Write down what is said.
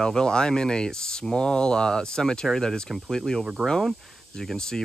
Belleville. I'm in a small cemetery that is completely overgrown. As you can see,